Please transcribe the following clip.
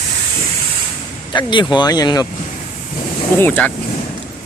จักยี่ห้ออิหยังครับ บ่ฮู้จัก